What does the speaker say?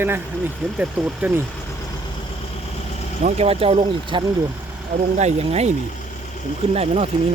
นะนี่เห็นแต่ตูดเจ้านี่ น้องแกว่าจะเอาลงอีกชั้นอยู่ เอาลงได้ยังไงนี่ ผมขึ้นได้ไหมเนาะทีนี้